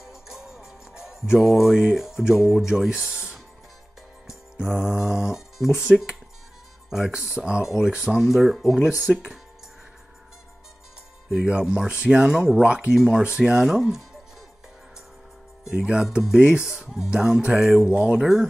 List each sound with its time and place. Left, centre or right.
0.0 s music: centre
0.9 s speech: centre
4.6 s speech: centre
7.3 s speech: centre
11.4 s speech: centre
15.7 s speech: centre